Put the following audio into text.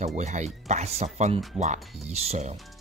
就會係80分或以上。